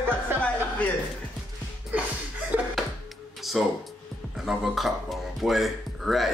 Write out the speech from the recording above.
That smiley face. So, another cut by my boy right.